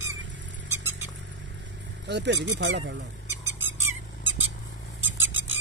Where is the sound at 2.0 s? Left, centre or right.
Right.